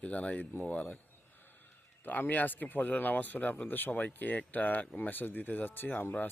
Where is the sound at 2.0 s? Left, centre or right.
Left.